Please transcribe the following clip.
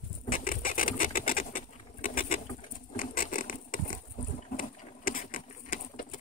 (no speech)